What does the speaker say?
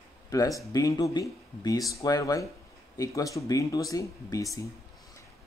Plus b into b, b square y equals to b into c, bc.